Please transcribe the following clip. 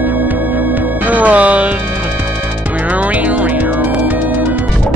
Run!